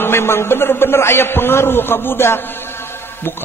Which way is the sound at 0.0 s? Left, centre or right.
Left.